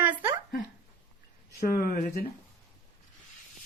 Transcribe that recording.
Biraz da. Şöyle canım.